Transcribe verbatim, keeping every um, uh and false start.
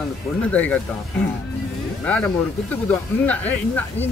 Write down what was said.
அந்த பொண்ணு தை கட்டம். மேடம் ஒரு குத்து குத்துவான்.